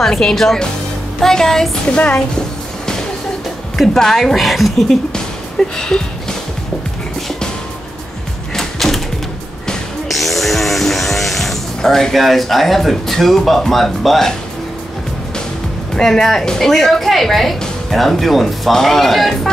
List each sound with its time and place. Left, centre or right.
0.0 s speech: centre
2.0 s speech: left
3.7 s speech: centre
8.5 s a sound: centre
10.0 s music: centre
16.0 s a woman's voice: centre